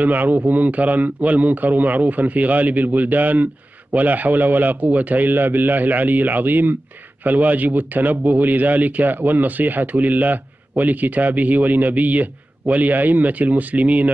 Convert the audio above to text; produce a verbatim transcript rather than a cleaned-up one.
المعروف منكرا والمنكر معروفا في غالب البلدان، ولا حول ولا قوة إلا بالله العلي العظيم. فالواجب التنبه لذلك والنصيحة لله ولكتابه ولنبيه ولأئمة المسلمين.